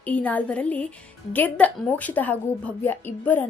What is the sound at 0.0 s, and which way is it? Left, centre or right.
A woman's voice, centre.